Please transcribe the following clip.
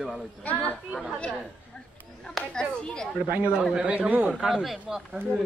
ওটা ভাঙে দাও, কাটো।